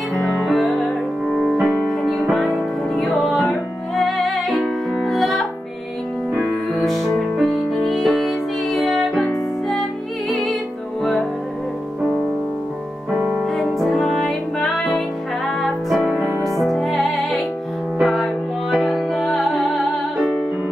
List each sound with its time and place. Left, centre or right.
0.3 s music: centre
6.8 s music: centre
10.3 s music: centre
13.4 s music: centre